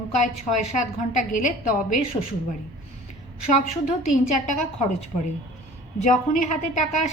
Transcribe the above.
নৌকায় 6-7 ঘন্টা গেলে তবে শ্বশুরবাড়ি। সব শুদ্ধ 3-4 টাকা খরচ পড়ে। যখনই হাতে টাকা।